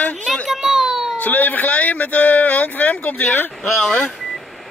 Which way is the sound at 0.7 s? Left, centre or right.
Centre.